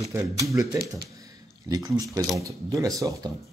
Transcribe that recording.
Total double tête. Les clous se présentent de la sorte.